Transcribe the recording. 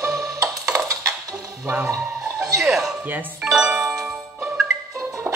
Wow. Yeah. Yes.